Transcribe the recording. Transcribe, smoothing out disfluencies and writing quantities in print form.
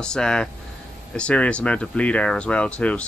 A serious amount of bleed air as well too.